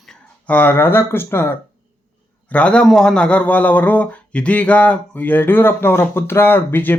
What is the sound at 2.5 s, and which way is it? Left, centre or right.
Speech, centre.